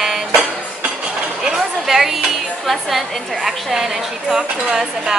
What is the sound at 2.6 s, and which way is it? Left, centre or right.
A woman's voice, centre.